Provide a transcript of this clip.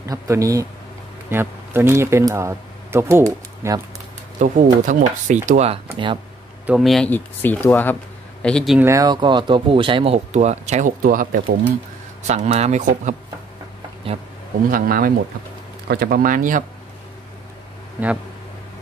ครับตัวนี้ นะครับตัวนี้เป็น ตัวผู้นะครับ ตัวผู้ทั้งหมด4ตัวนะครับตัวเมียอีก4ตัวครับแต่ที่จริงแล้วก็ตัวผู้ใช้มา6ตัวใช้6ตัวครับแต่ผมสั่งมาไม่ครบครับ นะครับผมสั่งมาไม่หมดครับก็จะประมาณนี้ครับ นะครับ